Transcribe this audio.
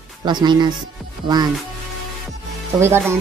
Plus minus 1. So we got the answer.